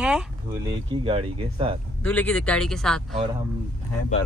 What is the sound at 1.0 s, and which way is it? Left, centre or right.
Speech, centre.